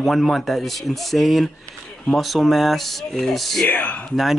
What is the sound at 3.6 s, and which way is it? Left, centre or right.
Speech, left.